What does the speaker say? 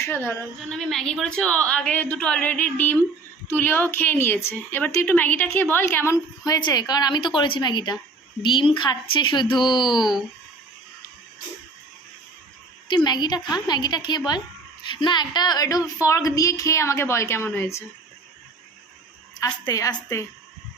অসাধারণ। জন্য আমি ম্যাগি করেছি। ও আগে দুটো অলরেডি ডিম তুলেও খেয়ে নিয়েছে। এবার তুই একটু ম্যাগিটা খেয়ে বল কেমন হয়েছে, কারণ আমি তো করেছি ম্যাগিটা। ডিম খাচ্ছে শুধু। তুই ম্যাগিটা খা, ম্যাগিটা খেয়ে বল। না, একটা একটু ফর্ক দিয়ে খেয়ে আমাকে বল কেমন হয়েছে। আস্তে আস্তে।